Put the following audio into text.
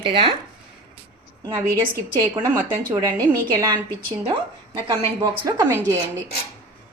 నా video skip చేయకుండా మొత్తం చూడండి. మీకు ఎలా అనిపించిందో నా కమెంట్ బాక్స్లో కమెంట్ చేయండి.